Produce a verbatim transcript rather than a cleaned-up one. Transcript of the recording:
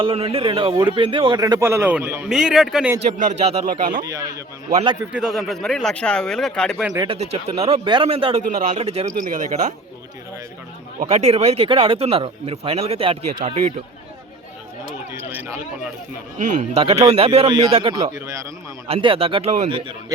పళ్ళ నుండి రెండు ఊడిపోయింది, ఒకటి రెండు పళ్ళలో ఉంది. మీ రేట్ కానీ ఏం చెప్తున్నారు జాతరలో కాను? యాభై చెప్పాను. One lakh fifty thousand price. మరి లక్ష యాభై వేలుగా కాడిపోయిన రేట్ అయితే చెప్తున్నారు. బేరం ఎంత అడుగుతున్నారు? ఆల్రెడీ జరుగుతుంది కదా ఇక్కడ. ఒకటి ఇరవై ఐదుకి అడుగుతున్నారు. ఒకటి ఇరవై ఐదుకి ఇక్కడ అడుగుతున్నారు. మీరు ఫైనల్గా అయితే యాడ్ చేయొచ్చు అటు ఇటు. ఒకటి ఇరవై నాలుగు పళ్ళు అడుగుతున్నారు. ఉమ్, దగ్గట్లో ఉందా బేరం మీ దగ్గట్లో? ఇరవై ఆరు అని మా అంతే, దగ్గట్లో ఉంది.